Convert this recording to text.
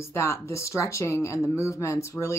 That the stretching and the movements really